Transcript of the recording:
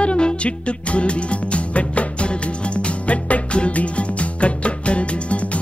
சிட்டுக்குருவி வெட்டப்படுது, பெட்டைக்குருவி கற்றுத்தருது.